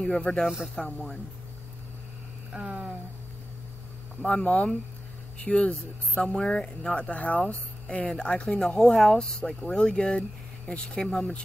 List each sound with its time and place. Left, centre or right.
0.0 s speech: centre
2.5 s a sound: centre
4.3 s speech: left
8.5 s speech: centre